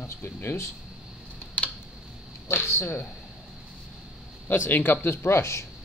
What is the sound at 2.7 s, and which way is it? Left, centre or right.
Speech, left.